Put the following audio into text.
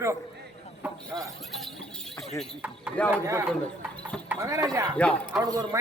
மகாராஜா, அவனுக்கு ஒரு.